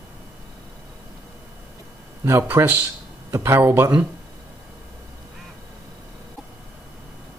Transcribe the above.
Now press the power button.